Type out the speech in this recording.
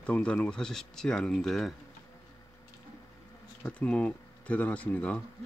갔다 온다는 거 사실 쉽지 않은데 하여튼 뭐 대단하십니다.